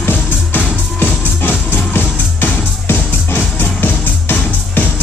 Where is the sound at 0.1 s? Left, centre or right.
Left.